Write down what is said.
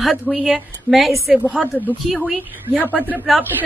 हुई है। मैं इससे बहुत दुखी हुई। यह पत्र प्राप्त।